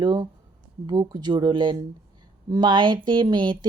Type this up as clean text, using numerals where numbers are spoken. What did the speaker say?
বুক জুড়োলেন। মায়েতে মেয়েতে।